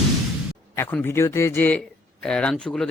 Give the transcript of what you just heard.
এখন ভিডিওতে যে রাঞ্চুগুলো।